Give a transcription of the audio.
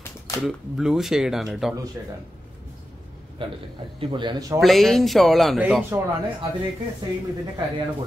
ഒരു ബ്ലൂ ഷെയ്ഡാണ് കേട്ടോ. ബ്ലൂ ഷെയ്ഡാണ്, കണ്ടില്ലേ? അടിപൊളിയാണ്. പ്ലെയിൻ ഷോളാണ് കേട്ടോ. പ്ലെയിൻ ഷോളാണ്. അതിലേക്ക് സെയിം ഇതിന്റെ കരയാണ്.